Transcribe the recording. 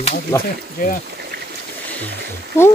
Los.